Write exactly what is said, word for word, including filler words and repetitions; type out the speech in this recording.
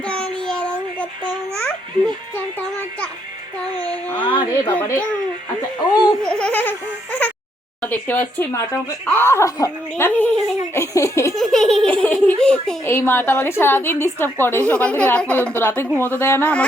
দাঁড়িয়ে এরম করতাম না, মুখটা আমার। আরে বাবারে, আচ্ছা, ও দেখতে পাচ্ছি মাটা আমাকে, আহ! এই মাটা আমাকে সারাদিন ডিস্টার্ব করে, সকাল থেকে রাত পর্যন্ত, রাতে ঘুমোতে দেয় না আমার।